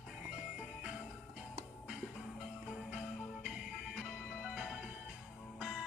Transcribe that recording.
(no speech)